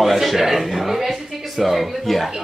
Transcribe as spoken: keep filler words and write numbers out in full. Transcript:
All that shit out, you know? So yeah.